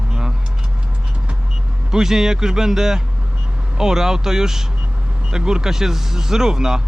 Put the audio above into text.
No. Później jak już będę orał, to już ta górka się zrówna.